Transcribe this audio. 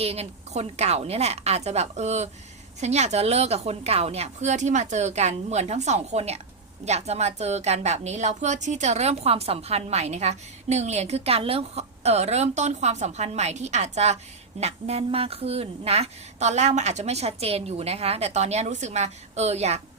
องคนเก่าเนี่ยแหละ อาจจะแบบเออ ฉันอยากจะเลิกกับคนเก่าเนี่ย เพื่อที่มาเจอกันเหมือนทั้งสองคนเนี่ย อยากจะมาเจอกันแบบนี้แล้วเพื่อที่จะเริ่มความสัมพันธ์ใหม่นะคะหนึ่งเหรียญคือการเริ่มต้นความสัมพันธ์ใหม่ที่อาจจะหนักแน่นมากขึ้นนะ ตอนแรกมันอาจจะไม่ชัดเจนอยู่นะคะ แต่ตอนนี้รู้สึกมาเอออยาก